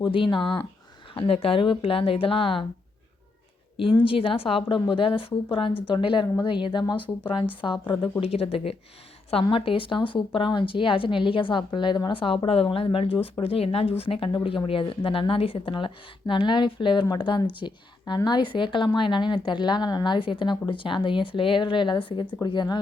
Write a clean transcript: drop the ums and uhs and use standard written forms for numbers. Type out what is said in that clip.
புதினா, அந்த கருவேப்பிலை, அந்த இதெல்லாம், இஞ்சி இதெல்லாம் சாப்பிடும்போது அது சூப்பராக இருந்துச்சு. தொண்டையில் இறங்கும்போது இதமாக சூப்பராக இருந்துச்சு சாப்பிட்றது குடிக்கிறதுக்கு. செம்ம டேஸ்ட்டாகவும் சூப்பராகவும் இருந்துச்சு. யாராச்சும் நெல்லிக்காய் சாப்பிட்ல, இது மாதிரிலாம் சாப்பிடாதவங்களாம் இது மாதிரி ஜூஸ் குடித்தா என்ன ஜூஸ்னே கண்டுபிடிக்க முடியாது. இந்த நன்னாரி சேர்த்தனால நன்னாரி ஃப்ளேவர் மட்டும் தான் இருந்துச்சு. நன்னாரி சேர்க்கலாமா என்னன்னு எனக்கு தெரில. ஆனால் நன்னாரி சேர்த்து நான் குடித்தேன். அந்த ஃப்ளேவர் எல்லாத்தையும் சேர்த்து குடிக்கிறதுனால.